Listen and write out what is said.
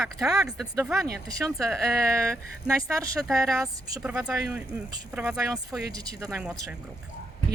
Tak, zdecydowanie. Tysiące. Najstarsze teraz przyprowadzają swoje dzieci do najmłodszych grup.